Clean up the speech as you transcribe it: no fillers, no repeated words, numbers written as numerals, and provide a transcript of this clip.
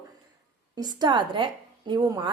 ಇಷ್ಟ ಆದರೆ ನೀವು.